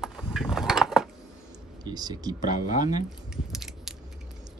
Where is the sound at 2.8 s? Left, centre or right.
Left.